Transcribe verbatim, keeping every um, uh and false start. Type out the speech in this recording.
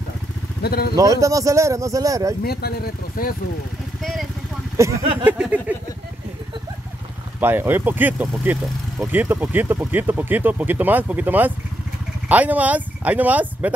Métale retroceso. No, ahorita no acelere, no acelere. Ahí. Métale retroceso. Espérese, Juan. Vaya, oye, poquito, poquito. Poquito, poquito, poquito, poquito, poquito más, poquito más. Ahí nomás, ahí nomás. Vete.